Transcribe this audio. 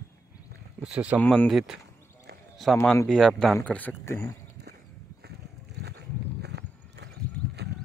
उससे संबंधित सामान भी आप दान कर सकते हैं।